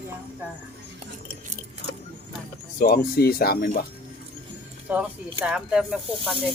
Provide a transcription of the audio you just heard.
ยังจ้ะ 243 แม่นบ่ 243 แต่แม่ครูฝันได้